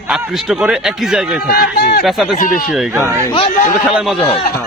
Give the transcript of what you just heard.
আকৃষ্ট করে একই জায়গায় থাকে, পেঁচাপেচি বেশি হয়ে গেল, কিন্তু খেলায় মজা হয়।